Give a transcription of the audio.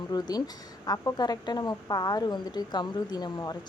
கம்ருதீன். அப்போ கரெக்டாக நம்ம பாரு வந்துட்டு கம்ருதீனை முறைச்சி.